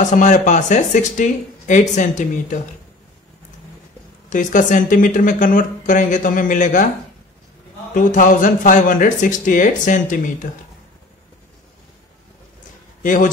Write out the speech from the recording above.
हमारे पास है 68 सेंटीमीटर, तो इसका सेंटीमीटर में कन्वर्ट करेंगे तो हमें मिलेगा 2568 सेंटीमीटर। ये हो।